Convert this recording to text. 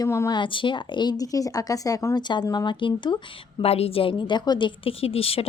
মামা আছে। এইদিকে আকাশে এখনও চাঁদ মামা কিন্তু বাড়ি যায়নি। দেখো দেখতে কি দৃশ্যটা।